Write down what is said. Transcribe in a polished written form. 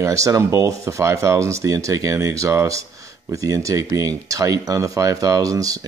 I set them both to 5,000s, the intake and the exhaust, with the intake being tight on the 5,000s.